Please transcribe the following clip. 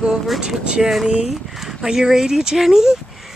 Over to Jenny. Are you ready, Jenny?